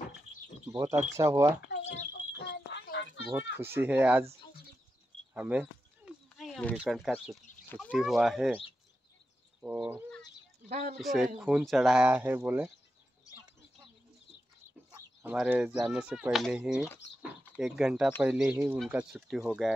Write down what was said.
बहुत अच्छा हुआ, बहुत खुशी है आज हमें नीलकंठ का छुट्टी हुआ है। वो उसे खून चढ़ाया है बोले। हमारे जाने से पहले ही, 1 घंटा पहले ही उनका छुट्टी हो गया।